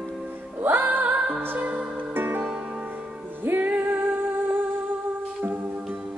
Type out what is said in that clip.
Watching you.